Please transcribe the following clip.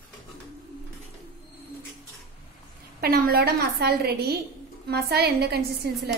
இப்போ நம்மளோட மசால் ரெடி. மசால் எந்த கன்சிஸ்டன்சியில்